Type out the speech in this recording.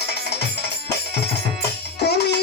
তুমি।